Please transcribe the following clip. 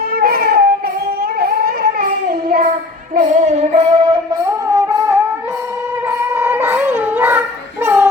నీవేనయ్యా, నీవే నీవే నీవేనయ్యా.